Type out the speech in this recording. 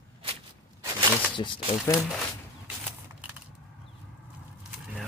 Is this just open? No.